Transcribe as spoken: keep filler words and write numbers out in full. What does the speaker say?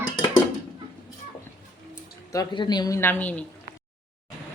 তরকারিটা নামিয়ে নামিয়ে নিই।